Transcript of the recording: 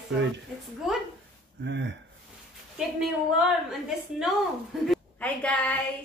Good. It's good. Yeah. Keep me warm in the snow. Hi guys!